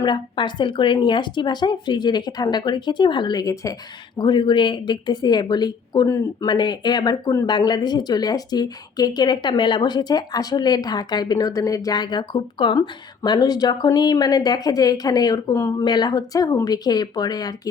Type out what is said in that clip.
আমরা পার্সেল করে নিয়ে আসছি বাসায়, ফ্রিজে রেখে ঠান্ডা করে খেয়েছি, ভালো লেগেছে। ঘুরে ঘুরে দেখতেছি, বলি কোন মানে এ আবার কোন বাংলাদেশে চলে আসছি, কেকের একটা মেলা বসেছে। আসলে ঢাকায় বিনোদনের জায়গা খুব কম, মানুষ যখনই মানে দেখে যে এখানে ওরকম মেলা হচ্ছে হুমড়ি খেয়ে পড়ে আর কি।